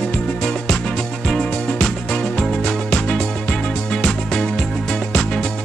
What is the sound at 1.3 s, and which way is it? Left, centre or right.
Music, centre.